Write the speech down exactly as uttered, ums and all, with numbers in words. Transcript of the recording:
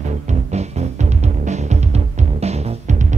(no speech)